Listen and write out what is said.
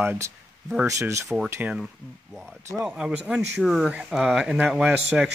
Versus 410 wads. Well, I was unsure in that last section.